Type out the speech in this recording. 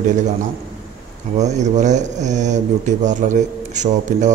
വീഡിയോയിൽ കാണാം. അപ്പോൾ ഇതുപോലെ ബ്യൂട്ടി പാർലർ ഷോപ്പിന്റെ.